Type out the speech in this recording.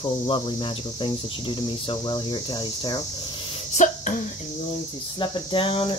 Lovely magical things that you do to me so well here at Taliah's Tarot. So, I'm going to slap it down.